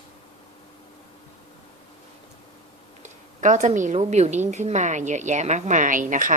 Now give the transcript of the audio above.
ก็จะมีรูป building ขึ้นมาเยอะแยะมากมายนะคะ